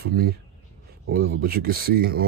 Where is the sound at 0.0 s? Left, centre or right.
Right.